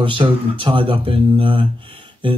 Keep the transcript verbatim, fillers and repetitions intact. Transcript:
Was so tied up in uh, in.